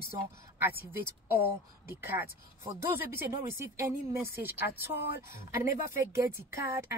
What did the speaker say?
Don activate all the cards. For those wey be say don't receive any message at all and never forget the card.